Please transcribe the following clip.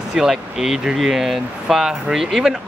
See like Adrian, Fahri, even